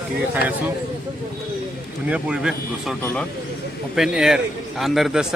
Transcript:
খাই আছোঁ। ধুনীয়া পৰিৱেশ গছৰ তলত। Open air under the.